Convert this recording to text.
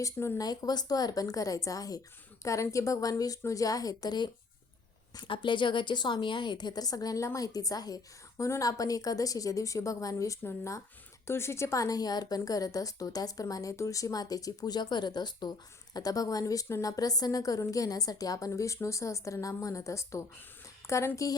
विष्णूंना एक वस्तू अर्पण करायचं आहे, कारण की भगवान विष्णू जे आहेत तर हे आपल्या जगाचे स्वामी आहेत, हे तर सगळ्यांना माहितीच आहे. म्हणून आपण एकादशीच्या दिवशी भगवान विष्णूंना तुळशीचे पानंही अर्पण करत असतो. त्याचप्रमाणे तुळशी मातेची पूजा करत असतो. आता भगवान विष्णूंना प्रसन्न करून घेण्यासाठी आपण विष्णू सहस्त्रनाम म्हणत असतो, कारण की.